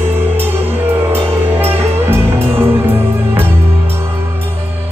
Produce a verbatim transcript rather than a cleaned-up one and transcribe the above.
(no speech)